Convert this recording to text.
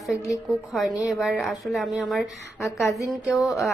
Perfectly cook হয়নি। এবার আসলে আমি আমার কাজিনকেও